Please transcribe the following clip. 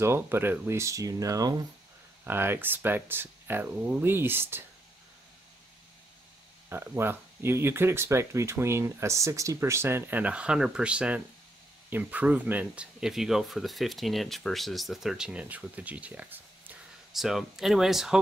But at least you know. I expect at least, well, you could expect between a 60% and 100% improvement if you go for the 15-inch versus the 13-inch with the GTX. So anyways, hope.